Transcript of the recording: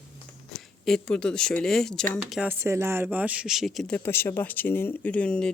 Evet, burada da şöyle cam kaseler var. Şu şekilde Paşabahçe'nin ürünleri.